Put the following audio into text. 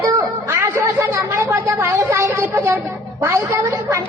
ആശ്വാസം നമ്മളെ പോലത്തെ വയസ്സായിരിക്കും. ഇപ്പൊ വയസ്സവർക്ക്.